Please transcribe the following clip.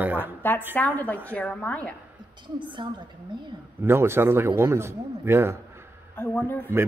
That sounded like Jeremiah. It didn't sound like a man. No, it sounded like a woman's. Yeah. I wonder if maybe.